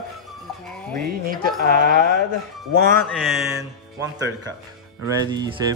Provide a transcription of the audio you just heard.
Okay. We need to add 1 1/3 cup. Ready, set.